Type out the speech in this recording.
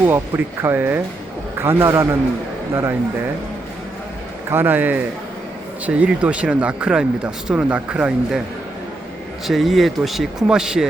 아프리카의 가나라는 나라인데, 가나의 제1도시는 아크라입니다. 수도는 아크라인데 제2의 도시 쿠마시에